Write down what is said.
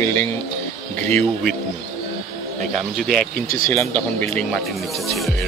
Building grew with me. Like আমি যদি 1 ইঞ্চি ছিলাম তখন বিল্ডিং মাটির নিচে ছিল।